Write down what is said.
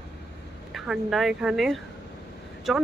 ঠান্ডা এখানে। যখন।